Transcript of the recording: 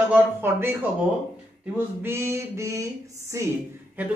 লগত সদৃশ হ'ব ত্ৰিভুজ BDC। সেইটো।